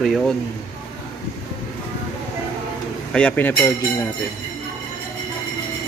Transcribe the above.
Freon. Kaya pinapurging natin.